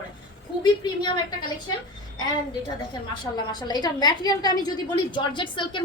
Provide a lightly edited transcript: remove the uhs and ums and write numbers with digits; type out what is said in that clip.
খুবই প্রিমিয়াম একটা collection. And এটা দেখেন, মাশাআল্লাহ মাশাআল্লাহ। এটার ম্যাটেরিয়ালটা আমি যদি বলি, জর্জেট সিল্কের।